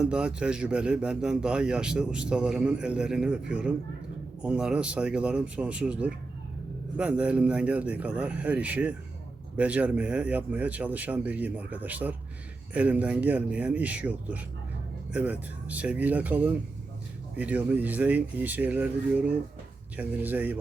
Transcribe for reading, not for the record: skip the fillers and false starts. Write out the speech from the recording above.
Daha tecrübeli, benden daha yaşlı ustalarımın ellerini öpüyorum. Onlara saygılarım sonsuzdur. Ben de elimden geldiği kadar her işi becermeye, yapmaya çalışan biriyim arkadaşlar. Elimden gelmeyen iş yoktur. Evet, sevgiyle kalın. Videomu izleyin. İyi seyirler diliyorum. Kendinize iyi bakın.